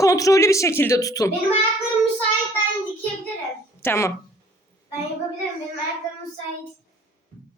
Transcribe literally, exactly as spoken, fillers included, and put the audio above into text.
Kontrollü bir şekilde tutun. Benim ayaklarım müsait, ben yıkayabilirim. Tamam. Ben yapabilirim. Benim ayaklarım müsait.